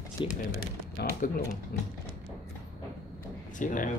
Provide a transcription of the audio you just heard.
Siết này là nó cứng luôn. Ừ. Siết này.